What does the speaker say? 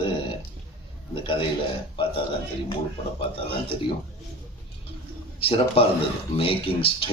இந்த கதையில் பார்த்தா தான் தெரியும், முழு படம் பார்த்தா தான் தெரியும். சிறப்பாக இருந்தது மேக்கிங்.